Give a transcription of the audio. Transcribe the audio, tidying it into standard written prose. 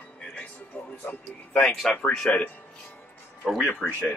Thanks, I appreciate it. Or we appreciate it.